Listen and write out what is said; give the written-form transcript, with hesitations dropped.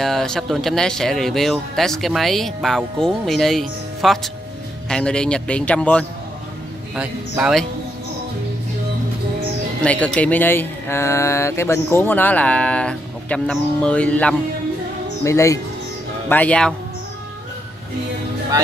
Shoptool.net sẽ review test cái máy bào cuốn mini Ford, hàng nội địa Nhật, điện 100V. Rồi, bào đi. Này cực kỳ mini, cái bên cuốn của nó là 155 mm, ba dao.